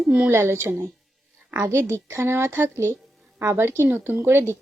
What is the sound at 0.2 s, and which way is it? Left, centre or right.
Speech, right.